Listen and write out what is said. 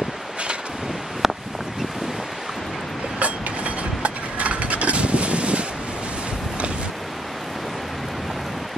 (no speech)